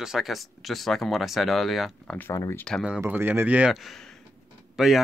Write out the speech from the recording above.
Just like on what I said earlier, I'm trying to reach 10 million before the end of the year. But yeah.